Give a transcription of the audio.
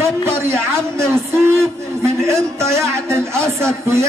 دبر يا عم وسيب، من إمتى يعني الأسد؟